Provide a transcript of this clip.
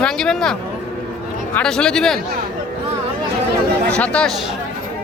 ভাঙ্গিবেন না? 28 হলে দিবেন? 27।